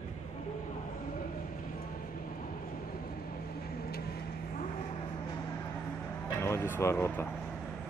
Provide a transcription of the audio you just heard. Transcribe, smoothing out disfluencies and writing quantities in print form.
Ну, вот здесь ворота.